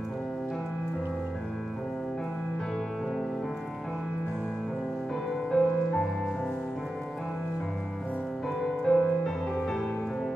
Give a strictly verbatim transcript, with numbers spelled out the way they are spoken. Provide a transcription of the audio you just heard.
(no speech)